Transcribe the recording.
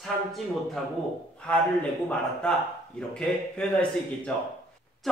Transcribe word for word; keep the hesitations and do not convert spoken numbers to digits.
참지 못하고 화를 내고 말았다. 이렇게 표현할 수 있겠죠.